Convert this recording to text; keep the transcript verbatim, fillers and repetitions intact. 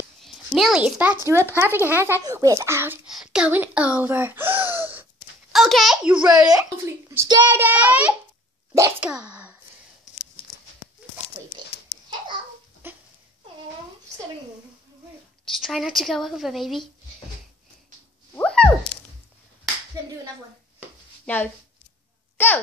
Millie is about to do a perfect handstand without going over. Okay, you ready? Hopefully. Steady. Let's go. Hello. Oh, I'm standing. Just try not to go over, baby. Woo! Let me do another one. No. Go.